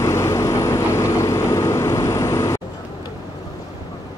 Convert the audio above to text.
(no speech)